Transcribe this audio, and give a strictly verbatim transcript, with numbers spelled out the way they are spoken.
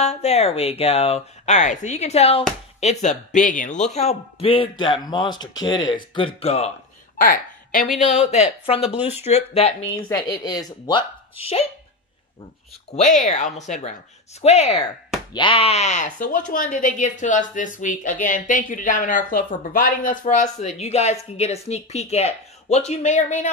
There we go. All right, so you can tell it's a big one. Look how big that monster kit is. Good God. All right, and we know that from the blue strip, that means that it is what shape? Square. I almost said round. Square. Yeah. So which one did they give to us this week? Again, thank you to Diamond Art Club for providing this for us so that you guys can get a sneak peek at what you may or may not